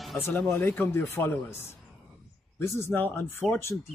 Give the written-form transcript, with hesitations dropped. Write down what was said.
Assalamu alaikum, dear followers. This is now unfortunately